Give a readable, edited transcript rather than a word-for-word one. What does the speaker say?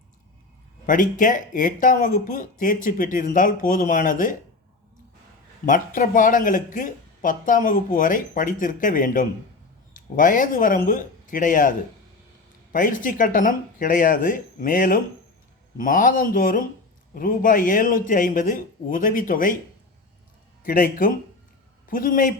படிக்க 8ஆம் வகுப்பு தேர்ச்சி பெற்றிருந்தால் போதுமானது. மற்ற பாடங்களுக்கு 10ஆம் வகுப்பு வரை படித்திருக்க வேண்டும். வயது வரம்பு கிடையாது. பயிற்சி கட்டணம் கிடையாது. மேலும் மாதந்தோறும் ரூபாய் 750 உதவித்தொகை கிடைக்கும். புதுமை.